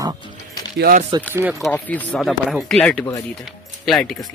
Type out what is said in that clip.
यार, सच में काफी ज्यादा बड़ा है. क्लॅरिटी बघा तिथे, क्लॅरिटी कसली.